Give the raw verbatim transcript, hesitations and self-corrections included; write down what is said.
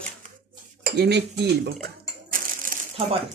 Yemek değil bu. Tabak.